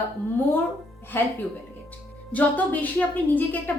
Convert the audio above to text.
more help you will get. যত বেশি আপনি নিজেকে একটা